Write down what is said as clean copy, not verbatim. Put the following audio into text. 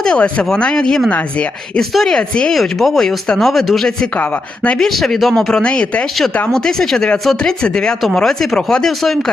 Проводилася вона як гімназія. Історія цієї учбової установи дуже цікава. Найбільше відомо про неї те, що там у 1939 році проходив сойм.